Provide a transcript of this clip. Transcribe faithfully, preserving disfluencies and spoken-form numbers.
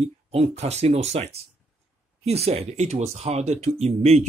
on casino sites. He said it was hard to imagine.